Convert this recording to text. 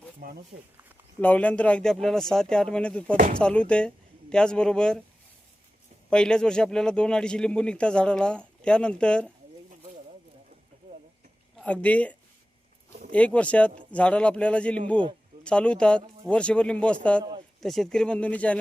लावल्यानंतर अगदी आपल्याला 6 ते 8 महिन्यात उत्पादन चालू होते. त्याचबरोबर पहिल्याच वर्षी आपल्याला 200-250 लिंबू निघतात झाडाला. त्यानंतर अगदी एक वर्षात झाडाला आपल्याला जे लिंबू चालू होतात, वर्षभर लिंबू असतात. तर शेतकरी बंधूंनी चॅनल.